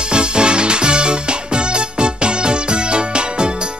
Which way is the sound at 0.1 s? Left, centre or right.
Right.